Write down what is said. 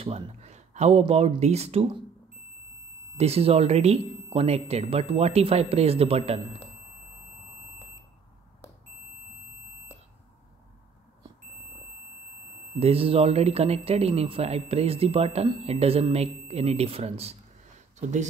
One. How about these two? This is already connected, but what if I press the button? This is already connected, and if I press the button, it doesn't make any difference. So this